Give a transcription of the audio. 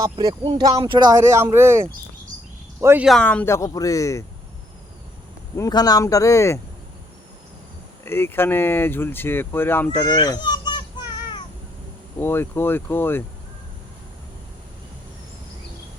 বাপরে, কোনটা আম ছড়া হয় রে আম রে? ওই যে আম দেখো পরে, কোনখানে আমটা রে? এইখানে ঝুলছে। কই রে আমটা রে? কই কই কই?